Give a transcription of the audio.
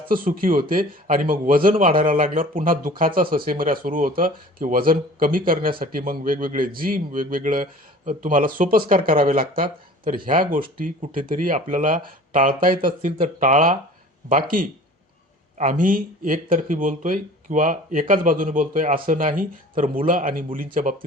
सुखी होते आणि मग वजन वाढायला लागल्यावर पुन्हा दुःखाचा ससेमऱ्या सुरू होतं की वजन कमी करण्यासाठी मग वेगवेगळे जिम, वेगवेगळं तुम्हाला सोपस्कार करावे लागतात. तर ह्या गोष्टी कुठेतरी आपल्याला टाळता येत असतील तर टाळा. बाकी आम्ही एकतर्फी बोलतोय किंवा एकाच बाजूने बोलतोय असं नाही, तर मुलं आणि मुलींच्या बाबतीत.